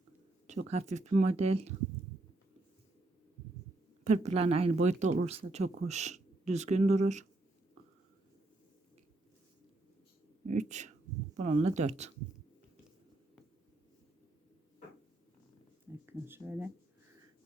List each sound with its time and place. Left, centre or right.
0.4 s speech: right
4.0 s speech: right
10.4 s speech: right
15.9 s a sound: centre